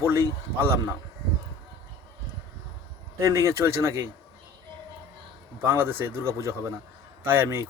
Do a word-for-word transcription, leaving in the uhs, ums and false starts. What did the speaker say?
বললেই পারলাম না। ট্রেন্ডিংয়ে চলছে নাকি বাংলাদেশে দুর্গাপুজো হবে না, তাই আমি।